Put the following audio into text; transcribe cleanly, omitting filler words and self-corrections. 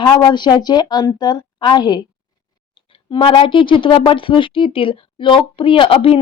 10 वर्षाचे अंतर आहे. मराठी चित्रपटसृष्टीतील लोकप्रिय.